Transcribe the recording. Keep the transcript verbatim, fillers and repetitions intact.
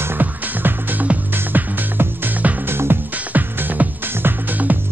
(no speech)